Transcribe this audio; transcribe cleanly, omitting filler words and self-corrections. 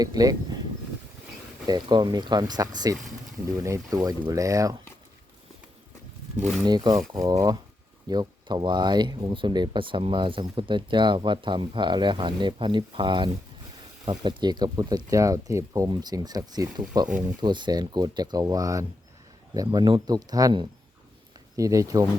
ล็กๆ แต่ก็มีความศักดิ์สิทธิ์อยู่ในตัวอยู่แล้ว บุญนี้ก็ขอยกถวายองค์สมเด็จพระสัมมาสัมพุทธเจ้า พระธรรมพระอรหันต์ในพระนิพพาน พระปัจเจกพุทธเจ้า เทพพรหมสิ่งศักดิ์สิทธิ์ทุกพระองค์ทั่วแสนโกฏจักรวาล และมนุษย์ทุกท่านที่ได้ชม